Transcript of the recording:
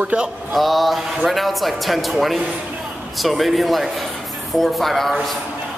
Workout? Right now it's like 10:20, so maybe in like 4 or 5 hours.